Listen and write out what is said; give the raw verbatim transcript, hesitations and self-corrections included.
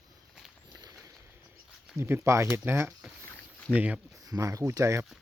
นี่เป็นป่าเห็ดนะฮะ นี่ครับหมาคู่ใจครับ